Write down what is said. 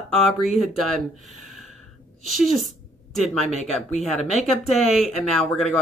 Aubrie had done, she just did my makeup. We had a makeup day, and now we're gonna go